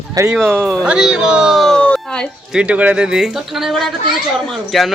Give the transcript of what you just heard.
হরি বল। হরি বল। তুই একটু করে দে দি। তোর কানের গোড়া একটা তেলে চড় মারবো। কেন?